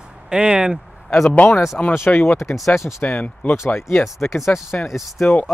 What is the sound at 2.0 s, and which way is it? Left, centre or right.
Speech, left.